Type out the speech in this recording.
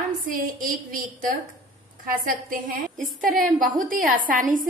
आराम से एक वीक तक खा सकते हैं। इस तरह बहुत ही आसानी से।